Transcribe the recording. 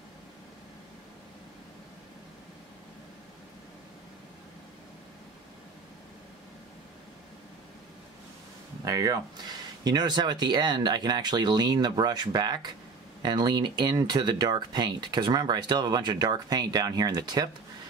There you go. You notice how at the end I can actually lean the brush back and lean into the dark paint. Because remember, I still have a bunch of dark paint down here in the tip.